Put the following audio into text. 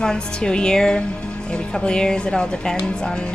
Months to a year, maybe a couple of years. It all depends on